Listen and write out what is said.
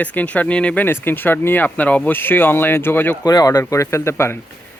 Screenshot নিয়ে নেবেন, screenshot নিয়ে আপনারা অবশ্যই অনলাইনে যোগাযোগ করে অর্ডার করে ফেলতে পারেন।